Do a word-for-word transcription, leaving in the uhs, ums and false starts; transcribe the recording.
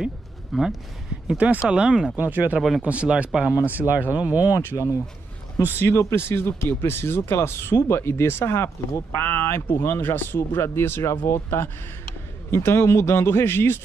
Não é? Então essa lâmina, quando eu estiver trabalhando com silagem, esparramando a silagem lá no monte, lá no, no silo, eu preciso do quê? Eu preciso que ela suba e desça rápido. Eu vou pá, empurrando, já subo, já desço, já volto, tá? Então eu mudando o registro,